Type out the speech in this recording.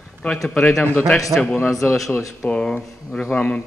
Давайте перейдемо до текстів, бо у нас залишилось по регламенту.